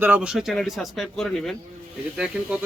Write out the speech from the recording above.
তারা অবশ্যই চ্যানেলটি সাবস্ক্রাইব করে নেবেন। এই যে দেখেন কত।